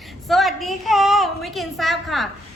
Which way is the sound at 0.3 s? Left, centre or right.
Centre.